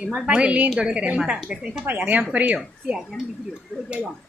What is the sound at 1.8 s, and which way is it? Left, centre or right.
Speech, right.